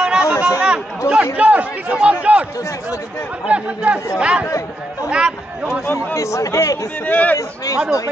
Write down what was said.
Josh, Josh! Kick the ball, Josh! Gab! Gab! His face! Ano?